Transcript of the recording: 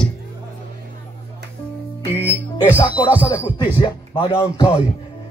Y esa coraza de justicia,